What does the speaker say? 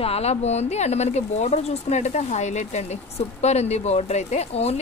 చాలా బాగుంది. అండ్ మనకి బోర్డర్ చూసుకున్నట్టయితే హైలైట్ అండి, సూపర్ ఉంది బోర్డర్ అయితే. ఓన్లీ.